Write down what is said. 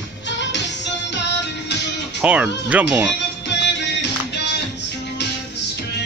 Hard. Jump on it.